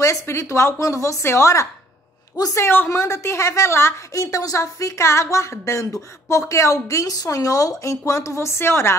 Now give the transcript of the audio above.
Espiritual quando você ora? O Senhor manda te revelar, então já fica aguardando, porque alguém sonhou enquanto você orava.